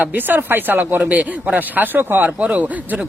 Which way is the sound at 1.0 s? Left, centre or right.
Right.